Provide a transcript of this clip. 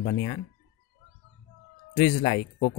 Banyan. Trees like coconut.